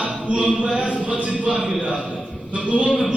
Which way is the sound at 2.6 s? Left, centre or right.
Right.